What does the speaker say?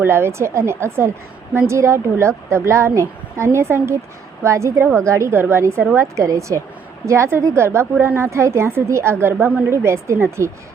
બોલાવે છે અને અસલ મંજીરા, ઢોલક, તબલા અને અન્ય સંગીત વાજિંત્ર વગાડી ગરબાની શરૂઆત કરે છે. જ્યાં સુધી ગરબા પૂરા ન થાય ત્યાં સુધી આ ગરબા મંડળી બેસતી નથી.